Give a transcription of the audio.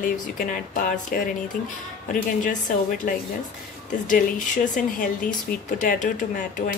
Leaves, you can add parsley or anything, or you can just serve it like this. This delicious and healthy sweet potato, tomato and